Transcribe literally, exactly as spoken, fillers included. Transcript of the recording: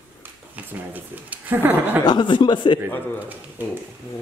一枚ずつ。あ、すいません。ありがとうございます。